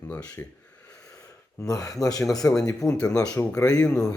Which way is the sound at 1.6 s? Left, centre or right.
Left.